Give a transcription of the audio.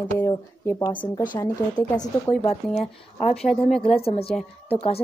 दे रहे हो। ये बात सुनकर शानी कहते कि ऐसी तो कोई बात नहीं है, आप शायद हमें गलत समझ रहे हैं। तो कासिम।